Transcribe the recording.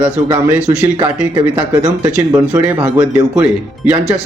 सदाशिव कांबळे, सुशील काटे, कविता कदम, सचिन बनसोडे, भागवत देवकुळे यांच्या.